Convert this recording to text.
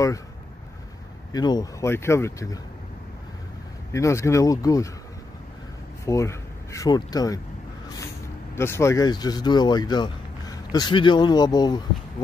You know, like everything, it's not gonna look good for short time. That's why, guys, just do it like that. This video only about.